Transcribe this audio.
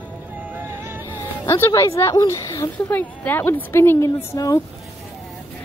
I'm surprised that one's spinning in the snow.